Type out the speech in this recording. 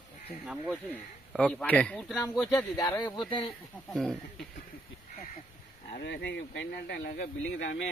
నమ్మకొచ్చింది. Okay. పూర్తి నమ్మకొచ్చేది ఇది 60 అయిపోతేనే. 60 పైన అంటే ఇలాగ బిల్డింగ్ దామే.